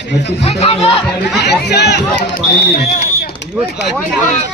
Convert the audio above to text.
नक्कीच मित्रांनो, या खेळाडूची पर्सनॅलिटी जर आपण पाहिली.